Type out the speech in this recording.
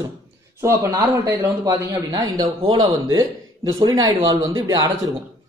So அப்போ normal டயத்தில் வந்து பார்த்தீங்க அப்படின்னா இந்த ஹோலை வந்து இந்த சொலினாய்டு வால்வ் வந்து இப்படி அடைச்சிருக்கும்.